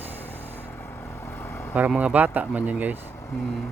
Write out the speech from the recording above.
Para mga bata man yan, guys.